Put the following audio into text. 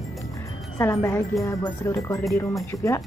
Salam bahagia buat seluruh keluarga di rumah juga.